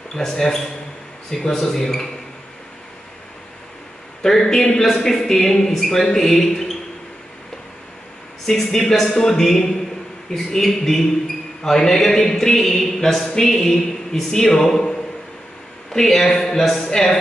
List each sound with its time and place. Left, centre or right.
0.1 s a man's voice: centre
4.2 s a man's voice: centre
8.5 s a man's voice: centre
13.2 s a sound: centre
13.5 s a man's voice: centre
15.9 s a man's voice: centre